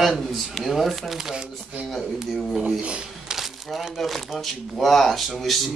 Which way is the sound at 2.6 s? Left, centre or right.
Right.